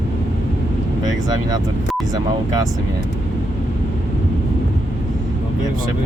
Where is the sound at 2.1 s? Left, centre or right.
Centre.